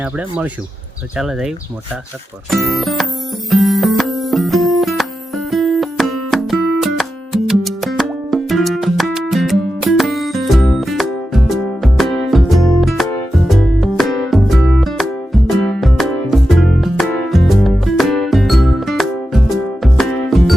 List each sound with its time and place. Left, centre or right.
0.0 s speech: centre
3.5 s music: centre